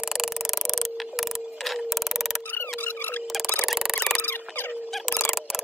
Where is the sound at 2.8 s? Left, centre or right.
Left.